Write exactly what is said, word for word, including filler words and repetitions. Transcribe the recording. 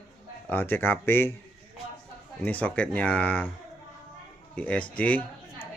uh, C K P. Ini soketnya I S C.